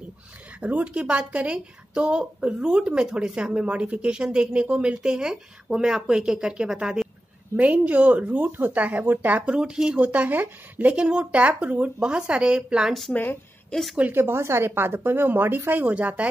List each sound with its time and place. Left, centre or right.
0.6 s speech: right
7.5 s speech: right
9.5 s speech: centre
9.9 s speech: right
13.7 s a woman's voice: centre
14.1 s a woman's voice: right
15.9 s speech: right